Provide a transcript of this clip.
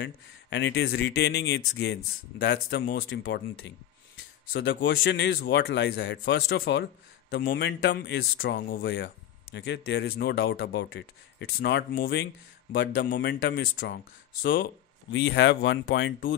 And it is retaining its gains. That's the most important thing. So the question is, what lies ahead? First of all, the momentum is strong over here. Okay, there is no doubt about it. It's not moving, but the momentum is strong. So we have 1.2.